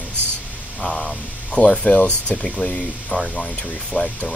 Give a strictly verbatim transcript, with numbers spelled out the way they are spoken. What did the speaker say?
Um, chlorophylls typically are going to reflect